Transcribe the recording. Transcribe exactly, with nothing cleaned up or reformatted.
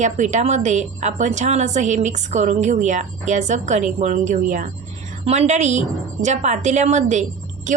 या पिठामध्ये आपण छान असं हे मिक्स करून घेऊया, याचं कणिक मळून घेऊया. मंडळी, ज्या पातेल्यामध्ये.